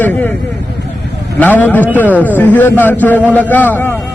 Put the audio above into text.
ನಾವೊಂದಿಷ್ಟು ಸಿಹಿಯನ್ನು ಹಂಚುವ ಮೂಲಕ.